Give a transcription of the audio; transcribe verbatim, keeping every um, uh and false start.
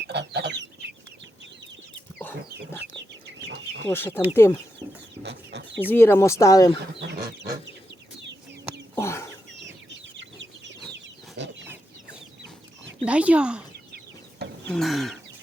О, так. О, ще там тим звірам оставим. О. Да я. На.